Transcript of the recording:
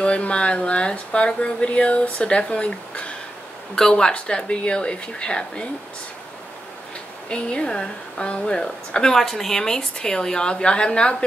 Enjoyed my last Bottle Girl video, so definitely go watch that video if you haven't. And yeah, what else? I've been watching The Handmaid's Tale, y'all. If y'all have not been